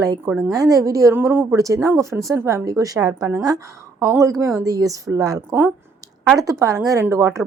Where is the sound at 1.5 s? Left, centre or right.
Right.